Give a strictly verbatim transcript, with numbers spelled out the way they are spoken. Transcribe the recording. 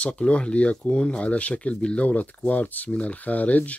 صقله ليكون على شكل بلورة كوارتز من الخارج.